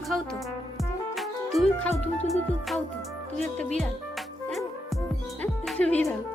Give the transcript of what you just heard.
খাও তো, তুমি খাও, তুমি তুমি তুমি খাও তো, তুমি একটা বিড়াল। হ্যাঁ হ্যাঁ, একটা বিড়াল।